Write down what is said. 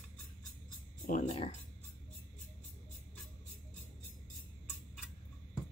on there.